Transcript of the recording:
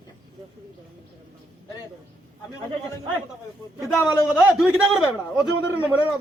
আরে, আমি এখন তোমার লগে কথা কই। কিতা ভালো কথা? তুমি কিতা করবে বেটা? ও তুমি মনে।